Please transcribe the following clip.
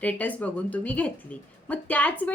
Status बघून तुम्ही घेतली. मग त्याच वेळी.